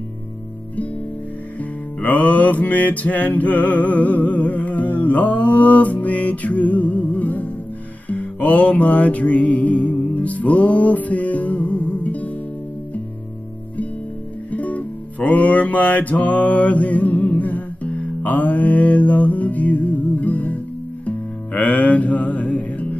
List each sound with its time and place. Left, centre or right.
1.6 s music: left
14.5 s music: left